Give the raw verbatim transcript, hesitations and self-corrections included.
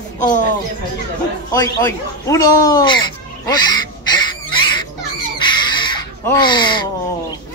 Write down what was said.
آه اي اي uno. آه.